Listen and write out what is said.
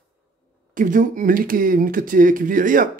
كيبداو ملي كيبدا يعيا.